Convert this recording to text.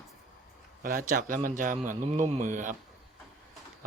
เวลาจับแล้วมันจะเหมือนนุ่มๆมือครับ